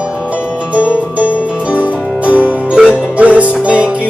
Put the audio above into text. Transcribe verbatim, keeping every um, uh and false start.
Let my blessing make you.